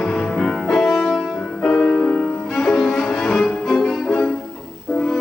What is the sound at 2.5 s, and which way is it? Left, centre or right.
Music, centre.